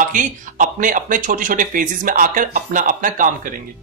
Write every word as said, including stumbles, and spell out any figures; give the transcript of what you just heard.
बाकी अपने अपने छोटे छोटे फेजेस में आकर अपना अपना काम करेंगे।